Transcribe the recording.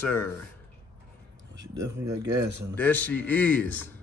Sir. She definitely got gas in her. There she is.